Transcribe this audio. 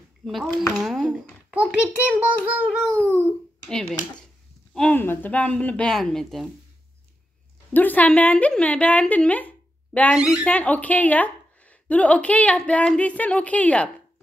Bakın. Popitim bozuldu. Evet. Olmadı. Ben bunu beğenmedim. Dur, sen beğendin mi? Beğendin mi? Beğendiysen okey yap. Dur, okey yap. Beğendiysen okey yap.